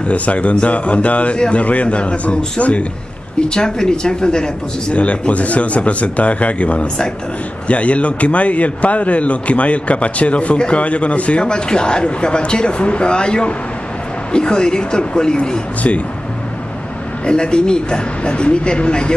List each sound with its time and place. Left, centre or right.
0.0 s a man's voice: left
3.3 s speech: left
4.9 s a man's voice: left
11.4 s speech: left
17.2 s speech: left